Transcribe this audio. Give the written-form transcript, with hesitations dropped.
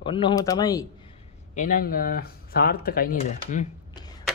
ඔන්න ඔහොම තමයි. එහෙනම් සාර්ථකයි නේද?